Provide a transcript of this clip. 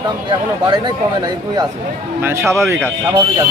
দাম এখনো বাড়ে নাই, কমে নাই, এরকমই আছে। মানে স্বাভাবিক আছে। স্বাভাবিক আছে।